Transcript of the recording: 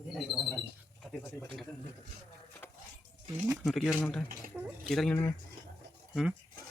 ம், கீழே இறங்க மாட்டேன். கீழே இறங்கி நில்லுங்க. ம்.